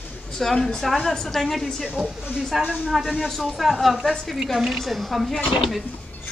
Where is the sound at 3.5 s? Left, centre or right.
Centre.